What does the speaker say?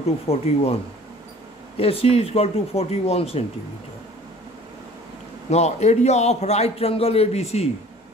To 41. AC is equal to 41 centimeter. Now area of right triangle ABC.